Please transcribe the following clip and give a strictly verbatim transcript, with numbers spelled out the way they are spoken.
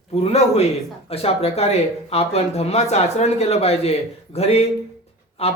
पूर्ण होईल. अशा प्रकारे आपण धम्माचं आचरण केलं पाहिजे. घरी.